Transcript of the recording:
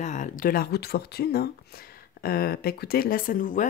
De la roue de fortune. Hein. Bah écoutez, là, ça nous voit.